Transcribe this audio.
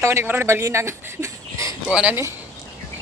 Tawa ni marami balina nga. Kuha na ni.